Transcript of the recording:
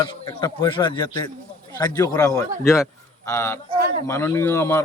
একটা পয়সা যাতে সাহায্য করা হয়। আর মাননীয় আমার।